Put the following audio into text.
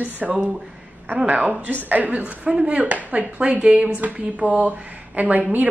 Just so, I don't know, just it was fun to play games with people and like meet a